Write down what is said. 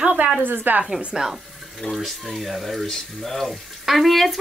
How bad does this bathroom smell? Worst thing I've ever smelled. I mean, it's